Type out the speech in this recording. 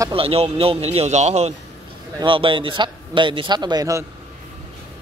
Sắt có loại nhôm, nhôm thì nó nhiều gió hơn. Nhưng mà bền thì sắt nó bền hơn.